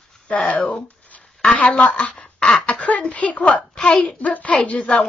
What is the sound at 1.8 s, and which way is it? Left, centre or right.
A woman's voice, left.